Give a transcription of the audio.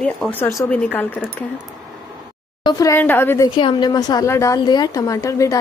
और सरसों भी निकाल के रखे हैं। तो फ्रेंड अभी देखिए हमने मसाला डाल दिया, टमाटर भी डाल।